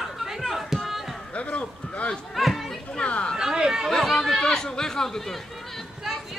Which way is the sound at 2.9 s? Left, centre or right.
Left.